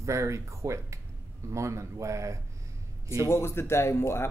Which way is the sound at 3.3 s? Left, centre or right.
Left.